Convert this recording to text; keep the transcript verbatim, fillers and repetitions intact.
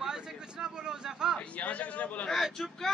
ऐसे कुछ ना बोलो हुज़ैफा। यहाँ से किसने बोला? चुप कर।